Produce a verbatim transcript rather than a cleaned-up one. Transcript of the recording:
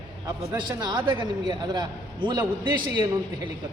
ಆ ಪ್ರದರ್ಶನ ಆದಾಗ ನಿಮಗೆ ಅದರ ಮೂಲ ಉದ್ದೇಶ ಏನು ಅಂತ ಹೇಳಿ.